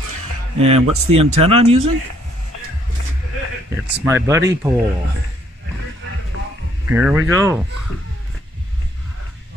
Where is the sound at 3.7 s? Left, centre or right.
Centre.